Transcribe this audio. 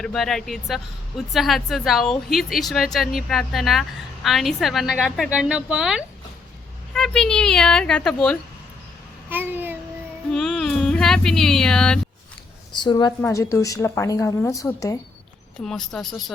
भरभराटीचं, उत्साहाचं जावो हीच ईश्वरचरणी प्रार्थना. आणि सर्वांना गाथाकडनं पण happy new year. गाथा बोल. Happy new year. सुरुवात माझी तुळशीला पाणी घालूनच होते. तर मस्त असं.